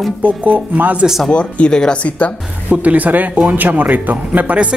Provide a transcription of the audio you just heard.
Un poco más de sabor y de grasita, utilizaré un chamorrito. Me parece